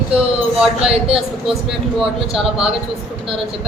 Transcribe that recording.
వార్డులో అయితే అసలు పోస్ట్ నేటల్ వార్డులో చాలా బాగా చూసుకుంటున్నారని చెప్పి.